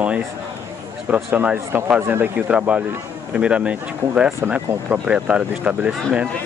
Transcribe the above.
Os profissionais estão fazendo aqui o trabalho, primeiramente de conversa, né, com o proprietário do estabelecimento.